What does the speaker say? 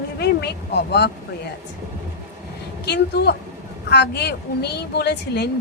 ভেবেই মেঘ অবাক হয়ে আছে। কিন্তু আগে উনিই বলেছিলেন।